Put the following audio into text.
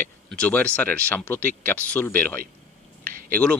জুবায়ের স্যারের সাম্প্রতিক ক্যাপসুল বের হয়। এগুলো।